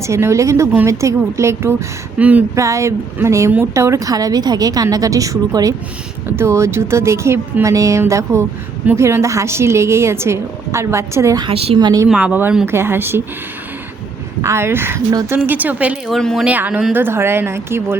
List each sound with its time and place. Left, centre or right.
0.0 s a woman's voice: right
2.1 s speech: right
2.6 s a woman's voice: right
6.2 s a woman's voice: right
11.3 s a woman's voice: right
12.0 s speech: centre
12.6 s a woman's voice: right
14.4 s a woman's voice: right
15.4 s speech: right
16.0 s speech: centre
16.5 s speech: right
16.9 s a woman's voice: right